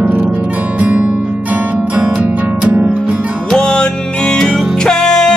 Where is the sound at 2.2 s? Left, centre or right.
Right.